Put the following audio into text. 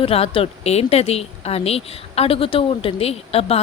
రాథోడ్. ఏంటది అని అడుగుతూ ఉంటుంది.